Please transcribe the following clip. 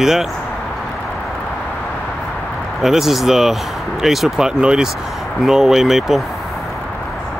See that? And this is the Acer platanoides Norway maple.